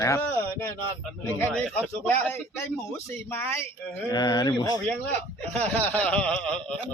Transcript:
นะครับ แน่นอนแค่นี้ความสุขแล้ว ได้หมูสี่ไม้ นี่หมู พอเพียงแล้ว